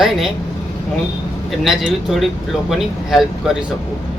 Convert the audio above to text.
લઈને હું એમના જેવી થોડીક લોકોની હેલ્પ કરી શકું.